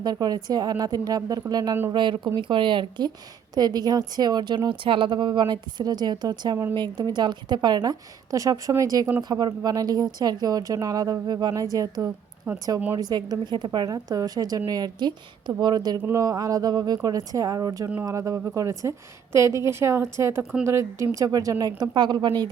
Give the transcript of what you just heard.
আবদার করেছে, আর নাতিনরা আবদার করলে নানুরা এরকমই করে আর কি। তো এদিকে হচ্ছে ওর জন্য হচ্ছে আলাদাভাবে বানাইতেছিল, যেহেতু হচ্ছে আমার মেয়ে একদমই জাল খেতে পারে না, তো সবসময় যে কোনো খাবার বানাইলেই হচ্ছে আর কি ওর জন্য আলাদাভাবে বানাই, যেহেতু হচ্ছে ও মরিচ একদমই খেতে পারে না, তো সেই জন্যই আর কি। তো বড়োদেরগুলো আলাদাভাবে করেছে আর ওর জন্য আলাদাভাবে করেছে। তো এদিকে সে হচ্ছে এতক্ষণ ধরে ডিম চপের জন্য একদম পাগল বানিয়ে।